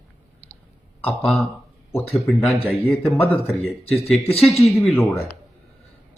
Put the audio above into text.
آپاں اوتھے پنڈاں چ جائیے تے مدد کریے، جے کسے چیز دی وی لوڑ ہے۔